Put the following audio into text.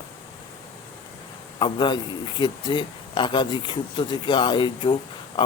আপনার ক্ষেত্রে একাধিক সূত্র থেকে আয়ের যোগ।